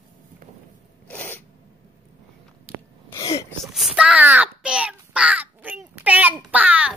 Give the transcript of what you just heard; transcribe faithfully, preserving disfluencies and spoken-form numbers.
Stop it, Bob, Bad Bob.